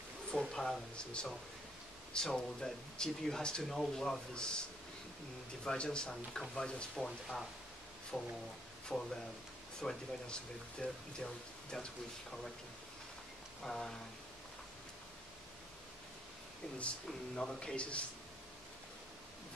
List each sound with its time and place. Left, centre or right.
0.3 s speech: centre
13.6 s a sound: centre
17.4 s speech: centre